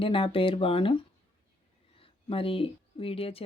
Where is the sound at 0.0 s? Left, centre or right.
Left.